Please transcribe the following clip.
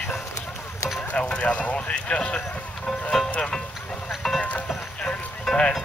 All the other horses, just that bad.